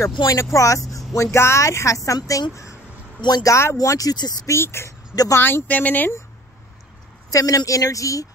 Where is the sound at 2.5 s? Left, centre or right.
Left.